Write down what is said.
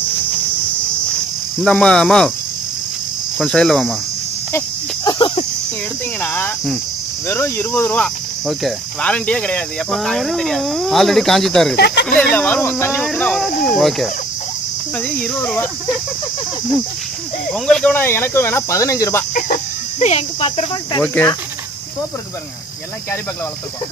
இந்த அம்மா, அம்மா கொஞ்சம் சைடில் வாம்மா. நீங்க எடுத்தீங்கன்னா வெறும் 20 ரூபா. ஓகே. வாரண்டியே கிடையாது. எப்ப காயும்னு தெரியாது. ஆல்ரெடி காஞ்சி தான் இருக்குது. இல்ல இல்ல, வரும். தண்ணி ஊத்துனா வரும். ஓகே. அது 20 ரூபா. உங்களுக்கு வேணா, எனக்கு வேணா 15 ரூபா. எனக்கு 10 ரூபாய். ஓகே. சோப்பு இருக்கு பாருங்க, எல்லாம் கேரி பேக்ல வளர்த்துருக்கோம்.